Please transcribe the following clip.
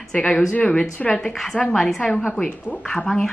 제가 요즘에 외출할 때 가장 많이 사용하고 있고 가방에